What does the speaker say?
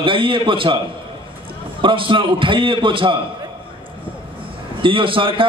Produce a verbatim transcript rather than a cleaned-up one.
लगाइएको छ, प्रश्न उठाइएको छ कि यो सरकार।